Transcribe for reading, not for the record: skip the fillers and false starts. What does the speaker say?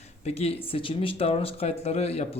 Peki seçilmiş davranış kayıtları yapıldı.